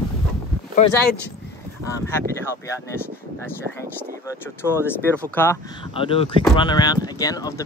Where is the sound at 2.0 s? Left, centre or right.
Centre.